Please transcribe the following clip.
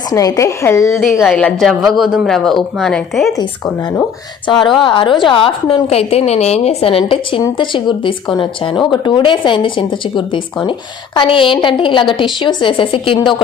అయితే హెల్దీగా ఇలా జవ్వ గోధుమ రవ్వ ఉప్మానైతే తీసుకున్నాను. సో ఆ రోజు ఆఫ్టర్నూన్కి అయితే నేను ఏం చేశానంటే చింత చిగురు తీసుకొని వచ్చాను. ఒక 2 డేస్ అయింది చింత చిగురు తీసుకొని. కానీ ఏంటంటే ఇలాగ టిష్యూస్ వేసేసి కింద ఒక